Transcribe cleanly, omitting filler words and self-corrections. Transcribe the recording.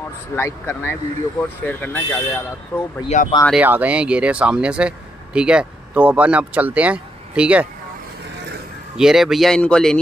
और लाइक करना है वीडियो को और शेयर करना है ज़्यादा से ज़्यादा। तो भैया हमारे आ गए हैं, ये रहे सामने से, ठीक है। तो अपन अब चलते हैं, ठीक है। ये रे भैया, इनको लेनी।